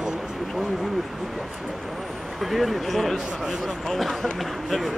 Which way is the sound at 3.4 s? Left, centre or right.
Centre.